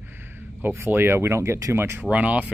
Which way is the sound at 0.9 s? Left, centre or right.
Right.